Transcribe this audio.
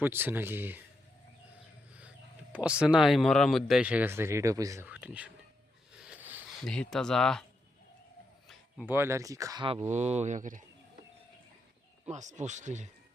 পচছে নাকি? পচছে না, এই মরার মধ্যে এসে গেছে, এটা পচে যাবো, টেনশন নেই। দেখি তাজা ব্রয়লার কি খাবো ইয়া করে মাছ পচলি।